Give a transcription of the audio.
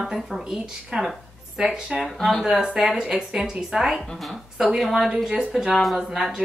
Something from each kind of section on the Savage X Fenty site. So we didn't want to do just pajamas, not just